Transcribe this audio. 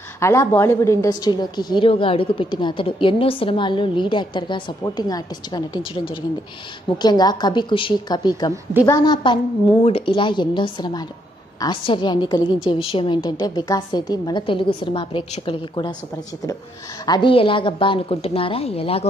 అలా బాలీవుడ్ ఇండస్ట్రీలోకి హీరోగా అడుగుపెట్టిన అతడు ఎన్నో సినిమాల్లో లీడ్ యాక్టర్గా, సపోర్టింగ్ ఆర్టిస్ట్గా నటించడం జరిగింది. ముఖ్యంగా కభీ ఖుషీ కభీ గమ్, దివానాపన్, మూడ్ ఇలా ఎన్నో సినిమాలు. ఆశ్చర్యాన్ని కలిగించే విషయం ఏంటంటే వికాస్ సేతి మన తెలుగు సినిమా ప్రేక్షకులకి కూడా సుపరిచితుడు. అది ఎలాగబ్బా అనుకుంటున్నారా? ఎలాగో.